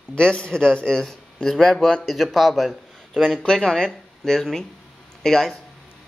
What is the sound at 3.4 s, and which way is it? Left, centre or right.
Speech, centre.